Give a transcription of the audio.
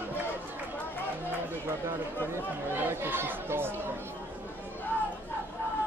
Bisognerebbe guardare il telefono, vedrai che si stoppa.